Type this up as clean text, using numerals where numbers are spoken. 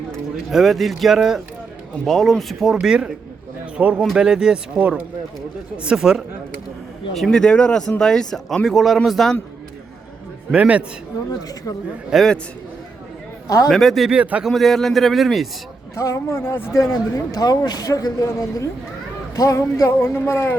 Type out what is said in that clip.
Evet, ilk yarı Bağlum Spor 1, Sorgun Belediye Spor 0. Şimdi devre arasındayız. Amigolarımızdan Mehmet. Mehmet Küçükalın. Evet. Abi, Mehmet Bey, bir takımı değerlendirebilir miyiz? Takımı nasıl değerlendireyim? Takımı şu şekilde değerlendireyim. Takımda 10 numara.